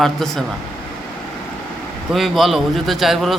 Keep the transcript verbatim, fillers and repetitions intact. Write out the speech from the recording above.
পারতেছে না। তুমি বলো, উজুতে চার ফরজ।